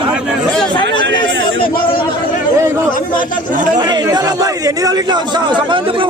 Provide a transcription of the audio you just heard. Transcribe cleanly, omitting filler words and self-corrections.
ఎన్ని రోజులు ఇట్లా సమాధానం?